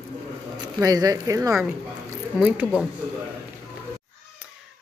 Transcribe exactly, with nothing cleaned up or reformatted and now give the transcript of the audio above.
Mas é enorme. Muito bom.